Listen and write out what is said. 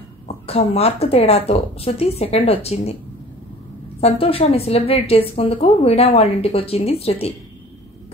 ఒక్క మార్కు తేడాతో శృతి సెకండ్ వచ్చింది. సంతోషాన్ని సెలబ్రేట్ చేసుకుందుకు వీణా వాళ్ళింటికి వచ్చింది శృతి.